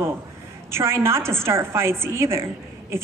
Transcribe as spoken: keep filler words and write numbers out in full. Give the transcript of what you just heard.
Try not to start fights either. If